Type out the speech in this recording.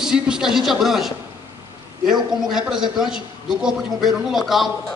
Municípios que a gente abrange. Eu, como representante do Corpo de Bombeiro no local,